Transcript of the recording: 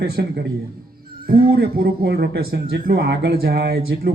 Rotation કરીએ, પૂરેપૂરું goal rotation, જેટલું આગળ જાય જેટલું.